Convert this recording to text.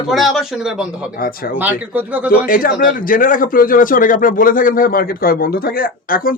পরে আবার শনিবার বন্ধ হবে। আচ্ছা, ওকে। মার্কেট কর্তৃপক্ষ যখন তো এটা আপনার জেনে রাখা প্রয়োজন আছে। অনেকে আপনারা বলে থাকেন ভাই মার্কেট কবে বন্ধ থাকে। এখন।